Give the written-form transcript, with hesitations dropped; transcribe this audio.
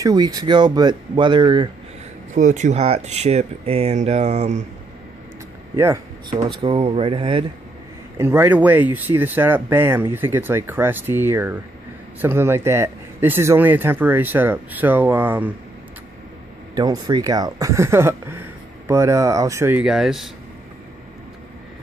2 weeks ago, but weather is a little too hot to ship, and yeah, so let's go right ahead. And right away, you see the setup, bam, you think it's like Cresty or something like that. This is only a temporary setup, so don't freak out. But I'll show you guys.